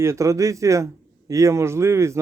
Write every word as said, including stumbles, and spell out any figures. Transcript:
Є традиція, є можливість.